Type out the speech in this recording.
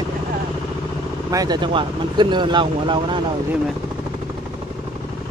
ไม่แต่จังหวะมันขึ้นเนินเราหัวเราก็หน้าเราใช่ไหม